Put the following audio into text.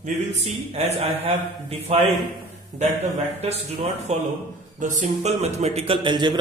We will see, as I have defined, that the vectors do not follow the simple mathematical algebra.